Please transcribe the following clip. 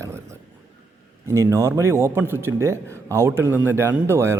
വരുന്നത്. ഇനി normally open സ്വിച്ചിന്റെ ഔട്ടിൽ നിന്ന് രണ്ട് വയർ.